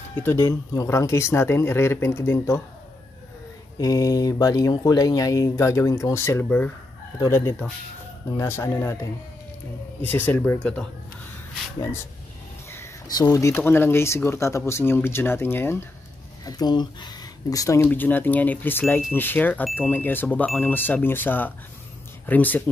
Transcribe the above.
Ito din, yung crankcase natin, i-repaint ko din to. Eh, bali yung kulay niya ay gagawin kong silver. Katulad nito, nung nasa ano natin. Isi-silver ko to. Yan. So dito ko na lang guys siguro tatapusin yung video natin ngayon. At kung nagustuhan yung video natin ngayon, eh, please like and share at comment kayo sa baba kung ano masasabi nyo sa rim set.